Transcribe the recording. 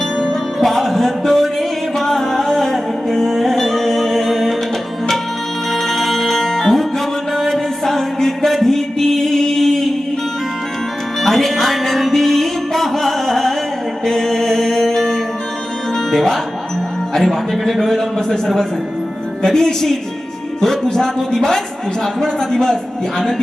पाहतो रे वाट, उगवणार सांग कधी ती अरे आनंदी पहाट. देवा, अरे वाटेकडे डोळे लावून बसले सर्वजण, कधी येशील? तो तुझा तो दिवस, तुझ्या आगमनाचा दिवस, ती आनंदी.